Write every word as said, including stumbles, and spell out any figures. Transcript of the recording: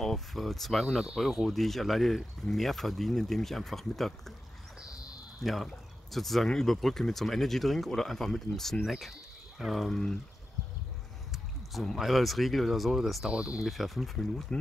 Auf zweihundert Euro, die ich alleine mehr verdiene, indem ich einfach Mittag, ja, sozusagen überbrücke mit so einem Energy Drink oder einfach mit einem Snack, ähm, so einem Eiweißriegel oder so. Das dauert ungefähr fünf Minuten.